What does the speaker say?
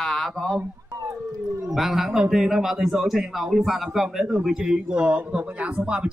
Có bàn thắng đầu tiên đang mở tỷ số cho trận đấu với pha lập công đến từ vị trí của cầu thủ nhà số 39.